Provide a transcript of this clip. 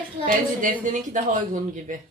Bence Defne'ninki daha uygun gibi.